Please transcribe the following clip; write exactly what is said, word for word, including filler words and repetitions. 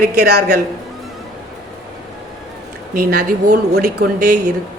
இருக்கிறார்கள். நீ நதி போல் ஓடிக்கொண்டே இரு.